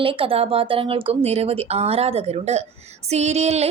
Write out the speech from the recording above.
കഥാപാത്രങ്ങൾക്കും നിരവധി ആരാധകരുണ്ട്. സീരിയലിലെ